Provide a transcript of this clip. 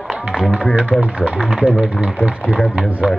Dziękuję bardzo. Donald Rynkowski, Radio Zachód.